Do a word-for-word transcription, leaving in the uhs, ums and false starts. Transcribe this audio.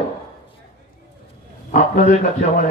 আপনাদের কাছে আমার।